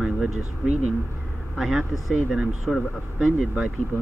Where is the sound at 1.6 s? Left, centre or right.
Centre.